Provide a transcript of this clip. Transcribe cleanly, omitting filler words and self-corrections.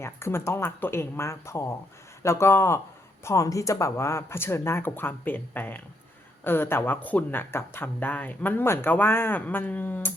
อะคือมันต้องรักตัวเองมากพอ แล้วก็พร้อมที่จะแบบว่าเผชิญหน้ากับความเปลี่ยนแปลง เออ แต่ว่าคุณน่ะกลับทำได้ มันเหมือนกับว่ามัน